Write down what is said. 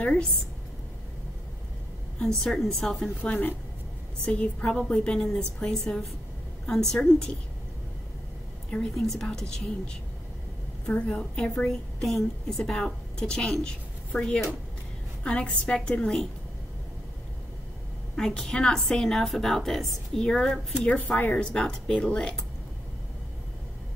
Others, uncertain self-employment. So you've probably been in this place of uncertainty. Everything's about to change. Virgo, everything is about to change for you. Unexpectedly. I cannot say enough about this. Your fire is about to be lit.